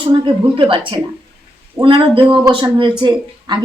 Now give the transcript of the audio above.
ওনাকে ভুলতে পারছে না। ওনারও দেহ অবসান হয়েছে। আমি।